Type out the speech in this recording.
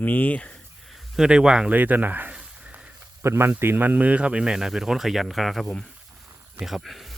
มี เพื่อได้ว่างเลยแต่นะ เปิดมันตีนมันมือครับไอ้แม่นะเป็นคนขยันขนาดครับผม นี่ครับ